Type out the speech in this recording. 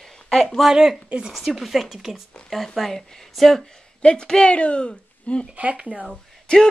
Water is super effective against fire. So, let's battle! Heck no. To